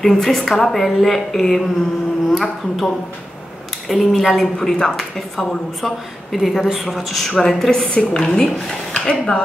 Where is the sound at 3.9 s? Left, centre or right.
Centre.